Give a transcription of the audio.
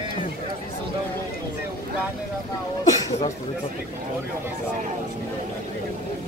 Zašto?